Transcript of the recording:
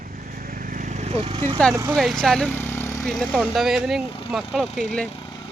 ഒത്തിരി തണുപ്പ് കഴിച്ചാലും പിന്നെ തൊണ്ടവേദനയും മക്കളൊക്കെ ഇല്ലേ.